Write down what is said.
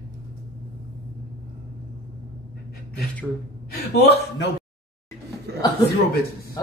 That's true. What? No. Zero bitches.